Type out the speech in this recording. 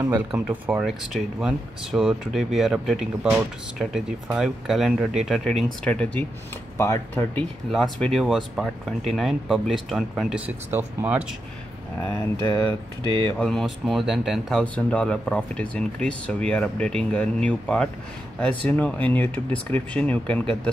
Welcome to Forex Trade One. So today we are updating about strategy 5, calendar data trading strategy, part 30. Last video was part 29, published on 26th of March, and today almost more than $10,000 profit is increased. So we are updating a new part. As you know, in YouTube description you can get the